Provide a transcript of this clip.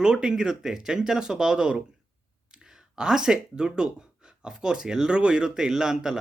Floating ಇರುತ್ತೆ, ಚಂಚಲ ಸ್ವಭಾವದವರು. ಆಸೆ, ದುಡ್ಡು ಅಫ್ಕೋರ್ಸ್ ಎಲ್ರಿಗೂ ಇರುತ್ತೆ, ಇಲ್ಲ ಅಂತಲ್ಲ.